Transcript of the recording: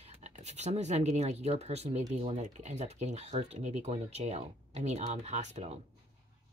For some reason, I'm getting like your person may be the one that ends up getting hurt and maybe going to jail. I mean, hospital.